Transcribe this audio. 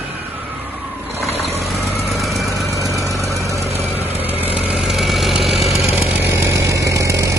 (no speech)